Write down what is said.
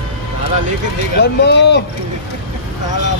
साला लेके देगा। One more.